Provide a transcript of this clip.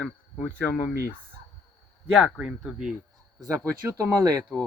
У цьому місці. Дякуємо тобі за почуту молитву.